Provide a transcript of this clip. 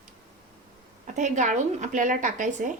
आता हे गाळून आपल्याला टाकायचं आहे.